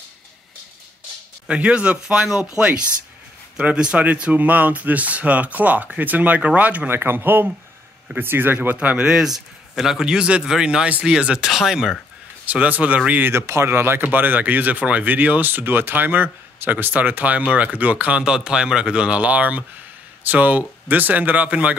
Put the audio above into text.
And here's the final place that I've decided to mount this clock. It's in my garage. When I come home, I could see exactly what time it is, and I could use it very nicely as a timer. So that's what really the part that I like about it. I could use it for my videos to do a timer. So I could start a timer, I could do a countdown timer, I could do an alarm. So this ended up in my